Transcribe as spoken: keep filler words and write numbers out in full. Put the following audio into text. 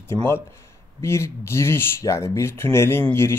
İhtimal bir giriş, yani bir tünelin girişi.